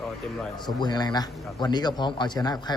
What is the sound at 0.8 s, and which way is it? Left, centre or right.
A man's voice, centre.